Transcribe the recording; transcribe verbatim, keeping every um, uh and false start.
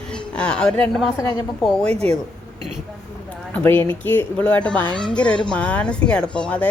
അവർ രണ്ട് മാസം കഴിഞ്ഞപ്പോൾ പോവുകയും ചെയ്തു. അപ്പോൾ എനിക്ക് ഇവളുമായിട്ട് ഭയങ്കര ഒരു മാനസിക അടുപ്പം, അതായത്.